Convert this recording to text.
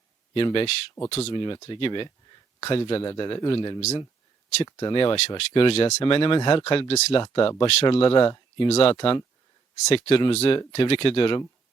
25-30 mm gibi kalibrelerde de ürünlerimizin çıktığını yavaş yavaş göreceğiz. Hemen hemen her kalibre silahta başarılara imza atan sektörümüzü tebrik ediyorum.